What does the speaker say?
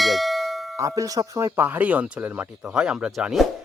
Apple সবসময় পাহাড়ি অঞ্চলের মাটিতে হয়, আমরা জানি।